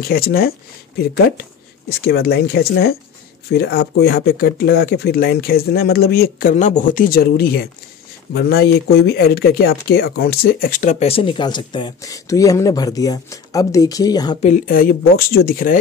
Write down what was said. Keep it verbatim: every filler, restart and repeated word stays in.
खींचना है, फिर कट, इसके बाद लाइन खींचना है, फिर आपको यहाँ पे कट लगा के फिर लाइन खींच देना है। मतलब ये करना बहुत ही ज़रूरी है, वरना ये कोई भी एडिट करके आपके अकाउंट से एक्स्ट्रा पैसे निकाल सकता है। तो ये हमने भर दिया। अब देखिए यहाँ पे ये बॉक्स जो दिख रहा है।